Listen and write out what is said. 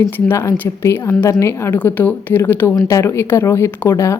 అని చెప్పి అందరినీ అడుగుతూ తిరుగుతూ ఉంటారు. ఇక రోహిత్ కూడా.